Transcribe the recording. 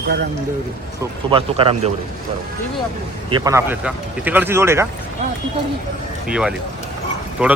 तुकाराम देवरे. सुभाष तुकाराम देवरे, बरोबर. हे पण आपलेच का? ही तिकडची जोड आहे का? ही वाली. थोडं.